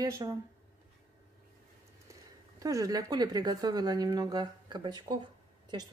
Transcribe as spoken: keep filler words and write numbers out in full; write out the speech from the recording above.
Свежего. Тоже для Коли приготовила немного кабачков. Те, что